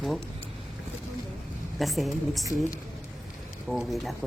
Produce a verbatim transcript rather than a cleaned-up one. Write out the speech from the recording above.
Kasi next week, uuwi na ako.